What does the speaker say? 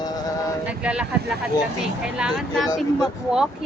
Naglalakad-lakad kami. Kailangan nating mag-walking.